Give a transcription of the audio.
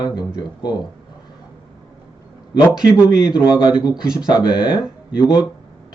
경주였고, 럭키붐이 들어와가지고 94배, 이거.